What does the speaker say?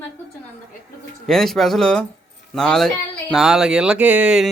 ఏంది స్పెషల్? నాలుగేళ్ళకి.